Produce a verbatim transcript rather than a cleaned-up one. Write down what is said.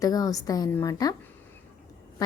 వస్తాయన్నమాట.